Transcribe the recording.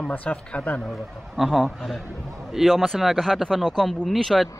مصرف کردن البته. آها. آره. یا مثلا اگه هر دفعه ناکام بومنی شاید.